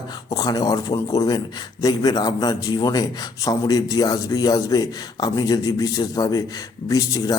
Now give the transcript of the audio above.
ওখানে অর্পণ করবেন। দেখবেন আপনার জীবনে সমৃদ্ধি আসবেই আসবে। আপনি যদি বিশেষভাবে বৃশ্চিক।